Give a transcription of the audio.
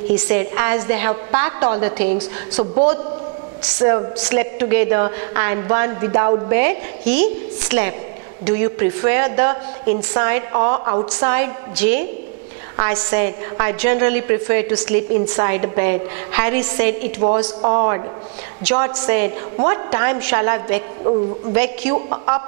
He said, as they have packed all the things, so both slept together and one without bed he slept. Do you prefer the inside or outside, Jay? I said, I generally prefer to sleep inside the bed. Harry said it was odd. George said, what time shall I wake you up?